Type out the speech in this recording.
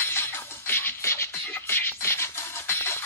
(no speech)